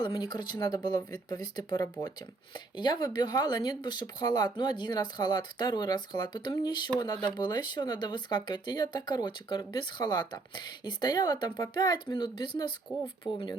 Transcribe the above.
Мені, короче, надо було відповісти по роботі. І я вибігала, нет бы, щоб халат, ну, один раз халат, второй раз халат, потом мне еще надо было, еще надо выскакивать. И я так, короче, без халата. И стояла там по 5 минут, без носков, помню.